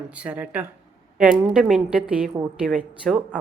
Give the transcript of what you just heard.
കേട്ടോ. 2 മിനിറ്റ് തീ കൂട്ടി വെച്ചു.